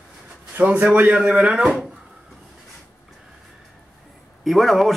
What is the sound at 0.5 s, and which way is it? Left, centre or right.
Speech, right.